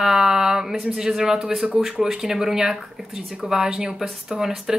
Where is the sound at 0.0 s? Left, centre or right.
Centre.